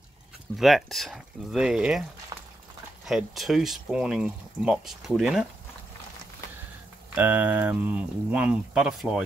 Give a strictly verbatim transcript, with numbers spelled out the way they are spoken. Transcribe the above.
That there had two spawning mops put in it. Um, one butterfly.